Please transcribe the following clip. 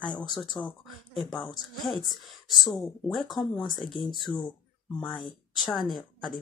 I also talk about health. So welcome once again to my channel. At the